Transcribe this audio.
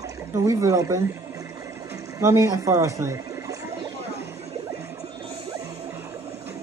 No, leave it open. Mommy, I fart last night.